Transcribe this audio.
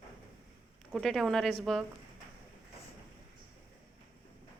कुठे ठेवणार आहेस बघ.